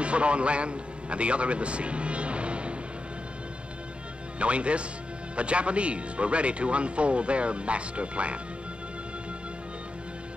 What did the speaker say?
Foot on land and the other in the sea. Knowing this, the Japanese were ready to unfold their master plan.